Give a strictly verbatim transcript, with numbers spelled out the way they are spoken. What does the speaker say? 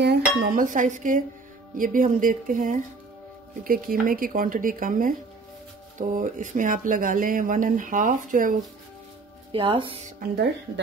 Normal size के, ये भी हम देखते हैं क्योंकि कीमे की क्वांटिटी कम है, तो इसमें आप लगा लें one and half जो है वो प्याज अंदर।